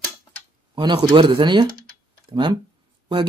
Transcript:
وهناخد وردة ثانية، تمام. وهجيب.